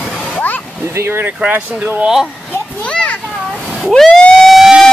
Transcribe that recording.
What? You think you're going to crash into the wall? Yep. Yeah. Woo!